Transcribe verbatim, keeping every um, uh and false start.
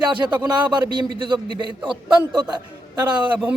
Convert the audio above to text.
আসে তখন আবার বিএনপিতে যোগ দিবে। অত্যন্ত তারা।